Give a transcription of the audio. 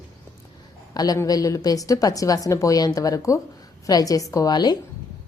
అల్లం వెల్లుల్లి పేస్ట్ పచ్చివాసన పోయేంత వరకు ఫ్రై చేసుకోవాలి.